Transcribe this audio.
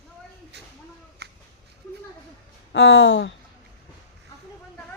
ও।